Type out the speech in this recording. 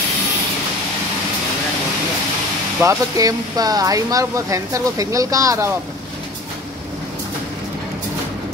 वहाँ पे camp high mark sensor को सिग्नल कहाँ आ रहा है वहाँ पे?